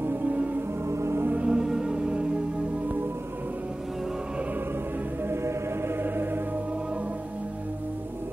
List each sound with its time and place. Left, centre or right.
0.0 s music: right
0.8 s music: right
1.3 s music: centre
5.3 s music: right
6.0 s music: right